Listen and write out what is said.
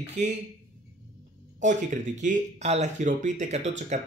Όχι κρητική, αλλά χειροποιείται 100%